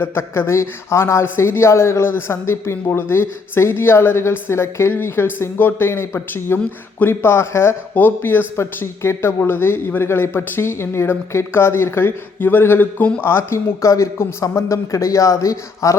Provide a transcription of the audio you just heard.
தக்கது. ஆனால் செய்தியாளர்களது சந்திப்பின் பொழுது செய்தியாளர்கள் சில கேள்விகள் செங்கோட்டையனை பற்றியும் குறிப்பாக ஓபிஎஸ் பற்றி கேட்டபொழுது இவர்களை பற்றி என்னிடம் கேட்காதீர்கள், இவர்களுக்கும் அதிமுகவிற்கும் சம்பந்தம் கிடையாது.